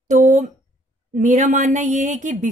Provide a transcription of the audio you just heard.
तो मेरा मानना ये है कि।